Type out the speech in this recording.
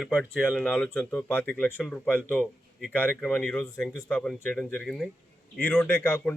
ఏర్పాటు చేయాలన్న ఆలోచనతో 25 లక్షల రూపాయలతో ఈ కార్యక్రమాన్ని ఈరోజు శంకుస్థాపన చేయడం జరిగింది. ఈ రోడ్డే కాకుండా.